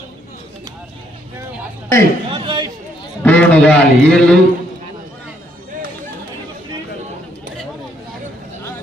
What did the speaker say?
பூணுகால் 7.